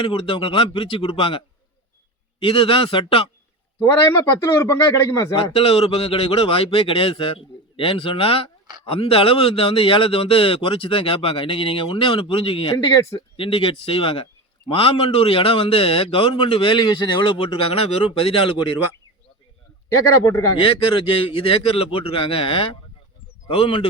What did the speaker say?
கொடுத்தவங்களுக்கெல்லாம் பிரித்து கொடுப்பாங்க. இதுதான் சட்டம். தோராயமா 10ல ஒரு பங்கா கிடைக்குமா சார்? 10ல் ஒரு பங்கு கிடைக்க கூட வாய்ப்பே கிடையாது சார். ஏன்னு சொன்னால் அந்த அளவு இந்த வந்து ஏலத்தை வந்து குறைச்சி தான் கேட்பாங்க. இன்னைக்கு நீங்கள் ஒன்றே ஒன்று புரிஞ்சுக்கிங்க, சிண்டிகேட்ஸ் சிண்டிகேட் செய்வாங்க. மாமண்டூர் இடம் வந்து கவர்மெண்ட் வேல்யூவேஷன் எவ்வளோ போட்டிருக்காங்கன்னா வெறும் 14 கோடி ரூபா ஏக்கரா போட்டிருக்காங்க. ஏக்கர் இது ஏக்கரில் போட்டிருக்காங்க. கவர்மெண்ட்.